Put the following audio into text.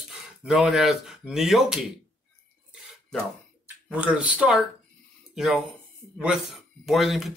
Known as gnocchi. Now, we're going to start, with boiling.